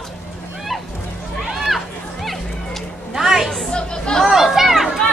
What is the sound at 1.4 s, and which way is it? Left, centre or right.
Music, centre.